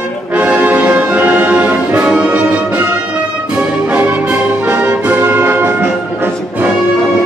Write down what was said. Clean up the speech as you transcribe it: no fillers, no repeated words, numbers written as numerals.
(no speech)